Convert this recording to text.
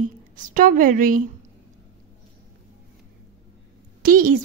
Strawberry. T is